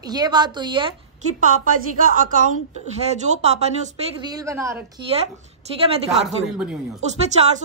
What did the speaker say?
ये बात हुई है कि पापा जी का अकाउंट है जो पापा ने उस पर एक रील बना रखी है, ठीक है, मैं दिखाती हूँ। रील बनी हुई है उस पे 400।